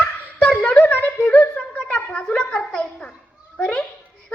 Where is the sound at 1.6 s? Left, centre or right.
Centre.